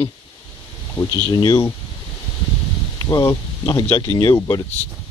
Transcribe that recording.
Which is a new, well, not exactly new, but it's